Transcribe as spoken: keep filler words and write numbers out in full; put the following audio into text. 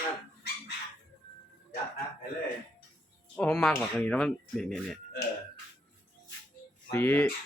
จัดหนักไปเลย โอ้ผมมากกว่านี้แล้วมันนี่นี่นี่ เออ สี